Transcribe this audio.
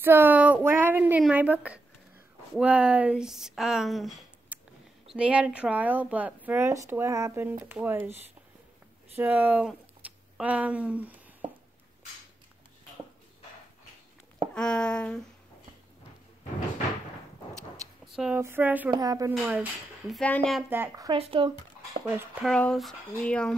So what happened in my book was, so they had a trial, but first what happened was, so first what happened was we found out that Crystal was Pearl's real